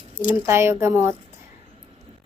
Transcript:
Inom tayo gamot.